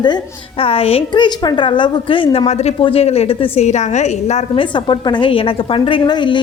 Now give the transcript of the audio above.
Encourage பண்ணுற அளவுக்கு இந்த மாதிரி பூஜைகள் எடுத்து செய்கிறாங்க. எல்லாருக்குமே சப்போர்ட் பண்ணுங்கள். எனக்கு பண்ணுறீங்களோ இல்லையோ.